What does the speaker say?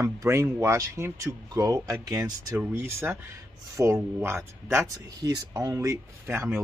And brainwash him to go against Teresa for what? That's his only family.